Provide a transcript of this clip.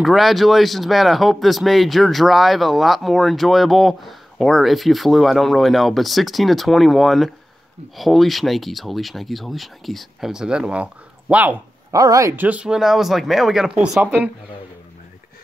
Congratulations, man. I hope this made your drive a lot more enjoyable. Or if you flew, I don't really know. But 16 to 21. Holy shnikes, holy shnikes, holy shnikes. Haven't said that in a while. Wow. All right. Just when I was like, man, we got to pull something. Not all automatic.